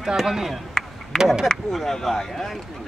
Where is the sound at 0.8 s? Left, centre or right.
Centre.